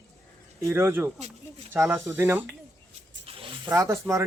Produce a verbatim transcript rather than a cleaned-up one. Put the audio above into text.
ఈరోజు చాలా సుదినం. ప్రాతస్మరణ.